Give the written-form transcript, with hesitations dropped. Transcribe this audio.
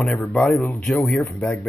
Everybody, Little Joe here from Back.